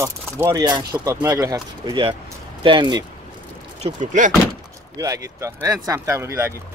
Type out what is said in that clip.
Variánsokat meg lehet ugye tenni. Csukjuk le, világít a rendszámtábla, világít.